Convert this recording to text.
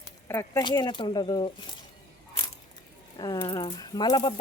రక్తహీనత ఉండదు, మలబద్ధ.